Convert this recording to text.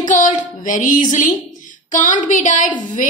Wrinkled very easily, can't be dyed.